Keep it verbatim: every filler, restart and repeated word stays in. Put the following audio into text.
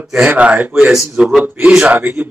कह रहा है, कोई ऐसी जरूरत पेश आ गई।